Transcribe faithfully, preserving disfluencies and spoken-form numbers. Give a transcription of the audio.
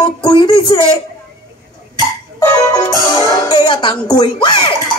规你这个下仔当归。喂。